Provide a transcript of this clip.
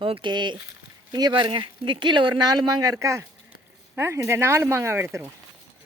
Okay, இங்கே பாருங்கள், இங்கே கீழே ஒரு 4 மாங்காய் இருக்கா? இந்த 4 மாங்காவை எடுத்துருவோம்.